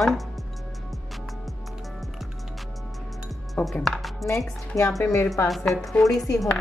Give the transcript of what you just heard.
Okay, next यहाँ पे मेरे पास है थोड़ी सी होम।